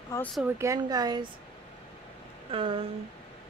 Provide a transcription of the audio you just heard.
Also, again, guys,